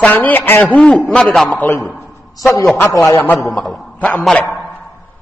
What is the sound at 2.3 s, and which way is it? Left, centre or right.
Speech, left.